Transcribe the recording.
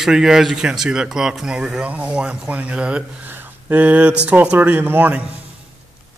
For you guys, you can't see that clock from over here. I don't know why I'm pointing it at it. It's 12:30 in the morning.